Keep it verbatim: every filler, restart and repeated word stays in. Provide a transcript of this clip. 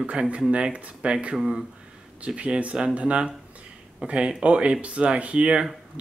You can connect back G P S antenna. Okay, all apps are here.